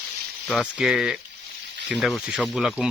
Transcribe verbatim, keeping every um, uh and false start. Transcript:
তো আজকে চিন্তা করছি সবগুলা কুমড়া।